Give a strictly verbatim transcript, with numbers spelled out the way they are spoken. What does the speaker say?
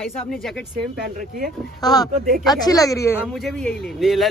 भाई साहब ने जैकेट सेम पहन रखी है, हाँ, उनको देख के अच्छी लग रही है। हाँ, मुझे भी यही लेनी।